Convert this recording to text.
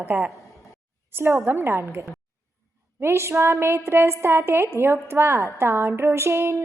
ஸ்லோகம் 4. விஸ்வாமித்ரஸ்ததேத்யுக்த்வா தான் ருஷீன்.